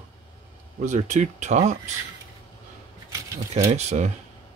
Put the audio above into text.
Was there two tops? Okay, so.